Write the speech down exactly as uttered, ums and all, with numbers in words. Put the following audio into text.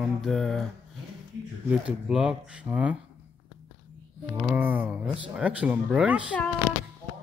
The little blocks, huh? Wow, that's excellent, Bryce.